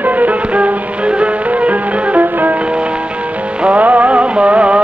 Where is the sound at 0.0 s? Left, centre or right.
Right.